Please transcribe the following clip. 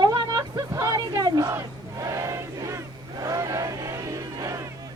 Olanaksız hale gelmiştir.